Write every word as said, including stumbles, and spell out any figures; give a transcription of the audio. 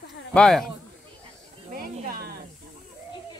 Vaya. Venga.